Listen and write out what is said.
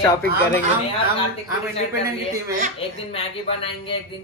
Shopping करेंगे। हम independent की टीम है। एक दिन मैगी बनाएंगे, एक दिन।